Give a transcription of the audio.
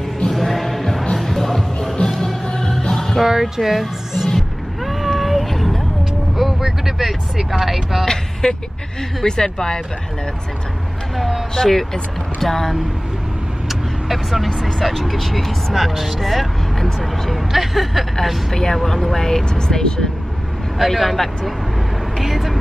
Gorgeous. Hi. Hello. Oh, we're going about to say bye, but we said bye, but hello at the same time. I know. Shoot is done. It was honestly such a good shoot. You smashed it. And so did you. But yeah, we're on the way to the station. Where are you going back to? Edinburgh.